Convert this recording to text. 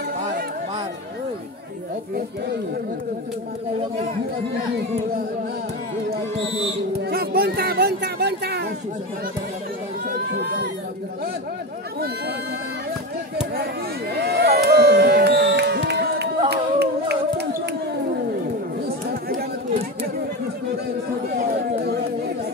Bar, bar. Oke, untuk Cempakawangi 2726 2726. Sok bentar, bentar, bentar. Masih sementara melakukan sudah dilakukan.